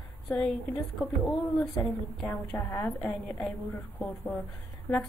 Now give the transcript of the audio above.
So you can just copy all of the settings down which I have, and you're able to record for a maximum.